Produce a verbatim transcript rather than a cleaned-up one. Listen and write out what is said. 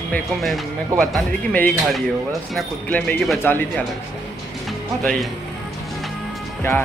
मेरे को मैं मेरे को बता नहीं थी कि मैगी खा रही है वो, बस उसने खुद के लिए मैगी बचा ली थी अलग से। बताइए क्या।